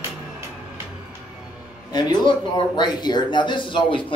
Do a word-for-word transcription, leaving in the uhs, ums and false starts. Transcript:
And if you look right here, now this is always clean.